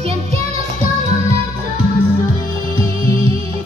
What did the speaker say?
Tiens, tiens, sto momento sorriso.